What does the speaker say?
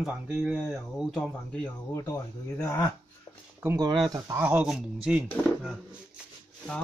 飯機咧又好，裝飯機又好，都係佢嘅啫嚇。咁個咧就打開個門先啊，打。